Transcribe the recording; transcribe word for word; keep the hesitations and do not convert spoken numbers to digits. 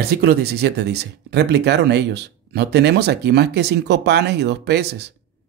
Versículo diecisiete dice, replicaron ellos, no tenemos aquí más que cinco panes y dos peces.